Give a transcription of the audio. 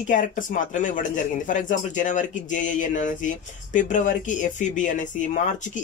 Characters మాత్రమే ఇవ్వడం జరిగింది. ఫర్ ఎగ్జాంపుల్ జనవరికి JAN అనేసి, ఫిబ్రవరికి FEB అనేసి, మార్చికి